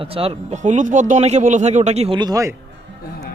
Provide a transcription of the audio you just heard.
আচ্ছা, আর হলুদ পদ্ম অনেকে বলে থাকে, ওটা কি হলুদ হয়? হ্যাঁ।